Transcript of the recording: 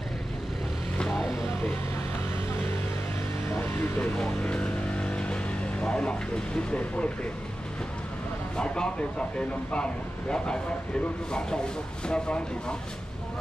来两块，来四块五块，来六块七块八块，来九块10块200尔，200块，铁路就把下一份，要装一起吗？